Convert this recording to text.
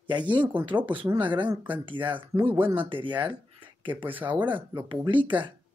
Y allí encontró pues una gran cantidad, muy buen material, que pues ahora lo publica.